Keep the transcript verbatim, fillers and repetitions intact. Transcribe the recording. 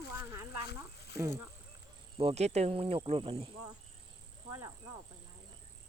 หัวอาหารวันเนาะ อืม เนาะ บอกแกเติงมันยกรถบัดนี้ บ่พอแล้วเราเอาไปหลายแล้ว